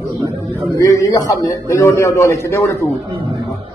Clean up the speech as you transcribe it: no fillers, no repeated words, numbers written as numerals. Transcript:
Réew yi nga xam ne dañoo néew doole ci développé wul.